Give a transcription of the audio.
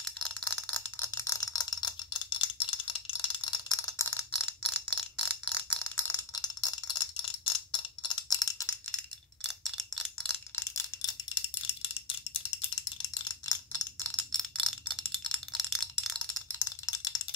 (no speech)